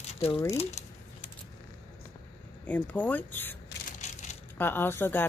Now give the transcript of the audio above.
3 in points. I also got